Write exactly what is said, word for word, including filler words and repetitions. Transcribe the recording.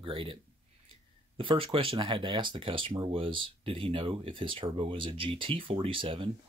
Upgrade it. The first question I had to ask the customer was, did he know if his turbo was a G T forty-seven?